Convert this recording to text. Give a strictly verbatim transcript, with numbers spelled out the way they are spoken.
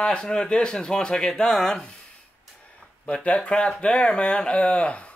Nice new additions once I get done. But that crap there, man, uh,